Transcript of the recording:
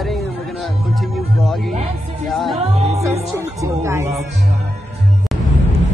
And we're gonna continue vlogging. Yeah. So stay tuned, guys.